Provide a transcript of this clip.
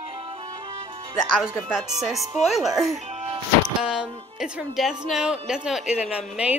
I was about to say a spoiler. It's from Death Note. Death Note is an amazing